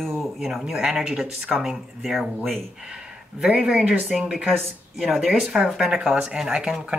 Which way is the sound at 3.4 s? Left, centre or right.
Centre.